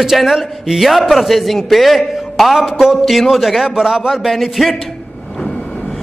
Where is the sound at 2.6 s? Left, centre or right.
Centre.